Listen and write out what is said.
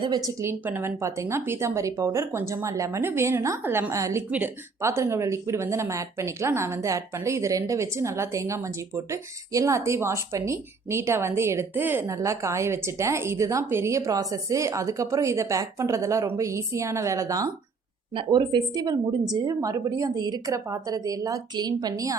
எதை வச்சு க்ளீன் பண்ணுவேன்னு பார்த்தீங்கன்னா பீத்தாம்பரி பவுடர், கொஞ்சமாக லெமனு, வேணும்னா லிக்விடு, பாத்திரங்களோட லிக்விட் வந்து நம்ம ஆட் பண்ணிக்கலாம். நான் வந்து ஆட் பண்ணல. இது ரெண்டை வச்சு நல்லா தேங்காய் மஞ்சி போட்டு எல்லாத்தையும் வாஷ் பண்ணி நீட்டாக வந்து எடுத்து நல்லா காய வச்சுட்டேன். இதுதான் பெரிய ப்ராசஸ்ஸு. அதுக்கப்புறம் இதை பேக் பண்ணுறதெல்லாம் ரொம்ப ஈஸியான வேலை தான். ஒரு ஃபெஸ்டிவல் முடிஞ்சு மறுபடியும் அந்த இருக்கிற பாத்திரத்தை எல்லாம் க்ளீன் பண்ணி.